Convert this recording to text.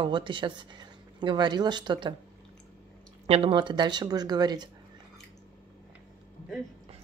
Вот ты сейчас говорила что-то. Я думала, ты дальше будешь говорить.